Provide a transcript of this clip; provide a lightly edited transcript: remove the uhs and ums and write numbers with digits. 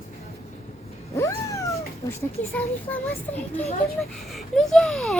Ось такі самі фломастери, які в мене є.